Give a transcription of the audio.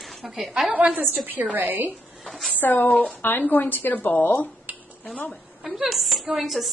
Okay, I don't want this to puree, so I'm going to get a bowl in a moment. I'm just going to